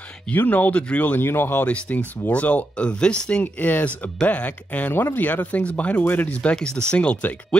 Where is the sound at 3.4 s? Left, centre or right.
Left.